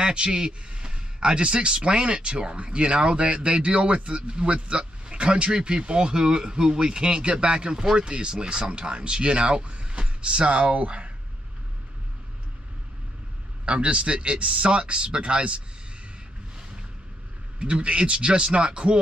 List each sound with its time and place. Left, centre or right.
0.0 s speech: right
13.7 s speech: right
17.6 s speech: right